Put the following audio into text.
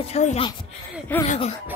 Tell you guys now.